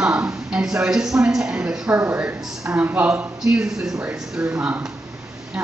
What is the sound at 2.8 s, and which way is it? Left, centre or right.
A woman's voice, right.